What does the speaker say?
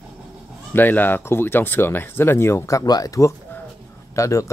Đây là khu vực trong xưởng này, rất là nhiều các loại thuốc đã được.